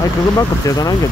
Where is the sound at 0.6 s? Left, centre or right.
Centre.